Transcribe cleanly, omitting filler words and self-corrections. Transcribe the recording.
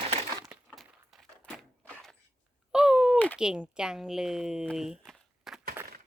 โอ้ยเก่งจังเลย